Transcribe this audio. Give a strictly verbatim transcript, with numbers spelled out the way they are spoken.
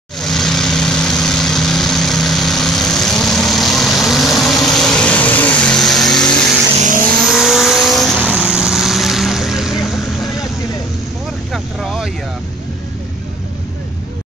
Porca troia!